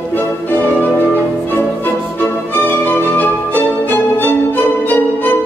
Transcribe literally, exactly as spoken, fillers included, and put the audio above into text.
(no speech)